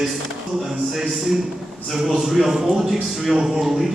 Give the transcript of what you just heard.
And they think there was real politics, real war leaders.